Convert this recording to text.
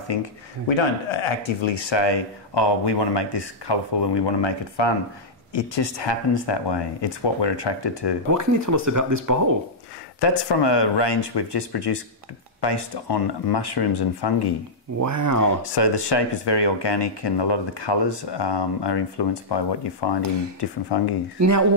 Think. We don't actively say, oh, we want to make this colourful and we want to make it fun. It just happens that way. It's what we're attracted to. What can you tell us about this bowl? That's from a range we've just produced based on mushrooms and fungi. Wow. So the shape is very organic and a lot of the colours are influenced by what you find in different fungi. Now,